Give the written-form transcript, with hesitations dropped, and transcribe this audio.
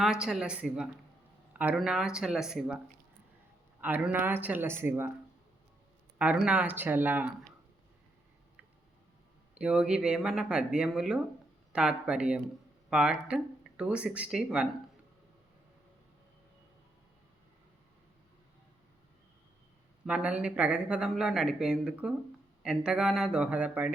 అరుణాచల శివ, అరుణాచల శివ, అరుణాచల శివ, అరుణాచల. యోగి వేమన పద్యములు తాత్పర్యం పార్ట్ 261. మనల్ని ప్రగతి పదంలో నడిపేందుకు ఎంతగానో దోహదపడే.